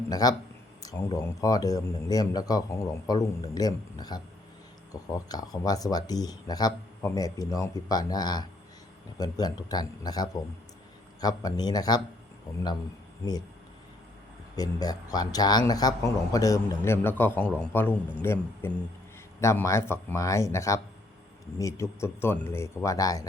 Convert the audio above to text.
นะครับ ของหลวงพ่อเดิมหนึ่งเล่ม แล้วก็ของหลวงพ่อลุ่งหนึ่งเล่มนะครับ ก็ขอกล่าวคำว่าสวัสดีนะครับพ่อแม่พี่น้องพี่ป้าน้าอา เพื่อนๆทุกท่านนะครับผม ครับวันนี้นะครับผมนำมีด เป็นแบบขวานช้างนะครับ ของหลวงพ่อเดิมหนึ่งเล่ม แล้วก็ของหลวงพ่อลุ่งหนึ่งเล่ม เป็น ด้ามไม้ฝักไม้นะครับ มีดยุคต้นๆเลยก็ว่าได้